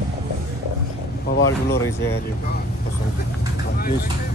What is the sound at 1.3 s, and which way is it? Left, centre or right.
Speech, left.